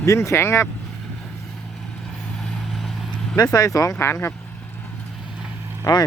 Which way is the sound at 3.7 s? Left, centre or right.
Left.